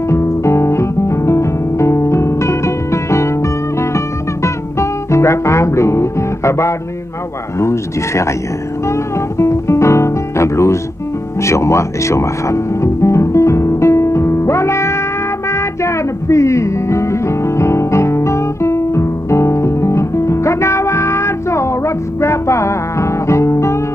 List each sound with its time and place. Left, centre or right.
0.1 s music: left
7.5 s speech: left
8.8 s music: left